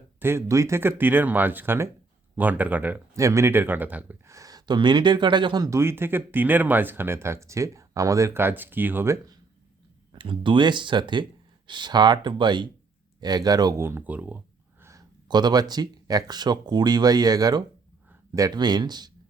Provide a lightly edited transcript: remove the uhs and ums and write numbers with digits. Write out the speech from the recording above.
2 থেকে 3-এর মাঝখানে ঘন্টার কাঁটা, মিনিটের কাঁটা থাকবে। তো মিনিটের কাঁটা যখন 2 থেকে 3-এর মাঝখানে থাকছে, আমাদের কাজ কি হবে? 2-এর সাথে 60/11 গুণ করব। কত পাচ্ছি? 120/11। That means